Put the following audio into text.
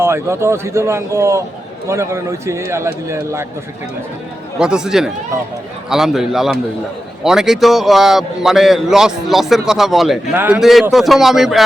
হয়, গত সিজন অঙ্ক মনে করেন হয়েছে আল্লাহ দিলে লাখ 10 টাকা হয়েছে। গত সিজনে? হ্যাঁ। আলহামদুলিল্লাহ, আলহামদুলিল্লাহ। অনেকেই তো মানে লসের কথা বলে, কিন্তু এই প্রথম আমি।